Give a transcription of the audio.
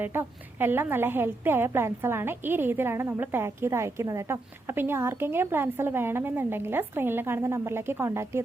കേട്ടോ. എല്ലാം നല്ല ഹെൽത്തി ആയ പ്ലാന്റ്സുകളാണ്. ഈ രീതിയിലാണ് നമ്മൾ പാക്ക് ചെയ്ത് അയക്കുന്നത് കേട്ടോ. അപ്പോൾ ഇനി ആർക്കെങ്കിലും പ്ലാന്റ്സുകൾ വേണമെന്നുണ്ടെങ്കിൽ സ്ക്രീനിൽ കാണുന്ന നമ്പറിലേക്ക് കോൺടാക്ട് ചെയ്ത്.